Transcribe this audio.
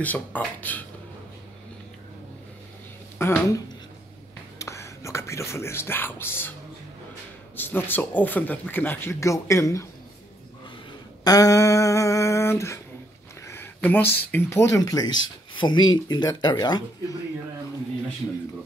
Piece of art. And look how beautiful is the house. It's not so often that we can actually go in. And the most important place for me in that area. Every year I am in the national.